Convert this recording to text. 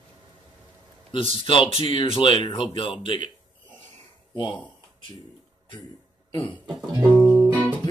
This is called 2 Years Later. Hope y'all dig it. 1, 2, 3.